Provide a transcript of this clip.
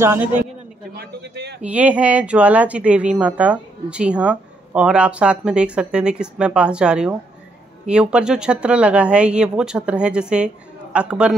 जाने देंगे ना निकलने। ये है ज्वालाजी देवी माता, जी हाँ। और आप साथ में देख सकते हैं, देखिए मैं पास जा रही हूँ। ये ऊपर जो छत्र लगा है ये वो छत्र है जिसे अकबर।